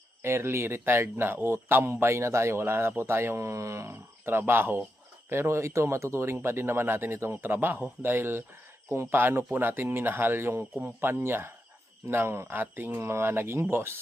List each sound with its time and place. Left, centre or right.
0.2 s speech: right